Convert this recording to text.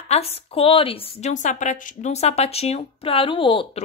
as cores de um sapatinho para o outro.